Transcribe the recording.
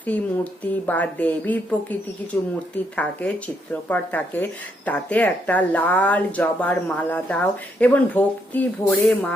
মূর্তি বা দেবীর প্রকৃতি কিছু মূর্তি থাকে, চিত্রপট থাকে, তাতে একটা লাল জবার মালা দাও এবং ভক্তি ভরে মা।